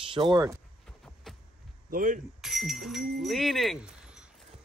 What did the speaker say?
Short. Dobbel. Leaning.